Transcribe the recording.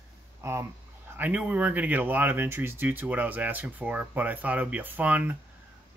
I knew we weren't going to get a lot of entries due to what I was asking for, but I thought it would be a fun,